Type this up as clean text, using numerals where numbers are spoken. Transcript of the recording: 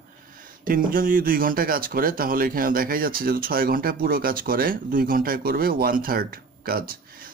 তিনজন যদি 2 ঘন্টা কাজ করে, তাহলে এখানে দেখাই যাচ্ছে যেহেতু 6 ঘন্টা পুরো কাজ করে, 2 ঘন্টায় করবে 1/3 কাজ।